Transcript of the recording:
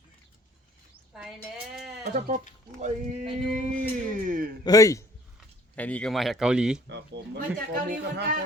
ไปแล้ว อาจจะป๊อปไป เฮ้ยไอ้นี่ก็มาจากเกาหลี ครับผม มาจากเกาหลีเหมือนกัน